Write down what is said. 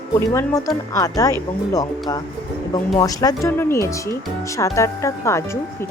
পরিমাণ মতন আদা এবং লঙ্কা, এবং মশলার জন্য নিয়েছি 7-8টা কাজু।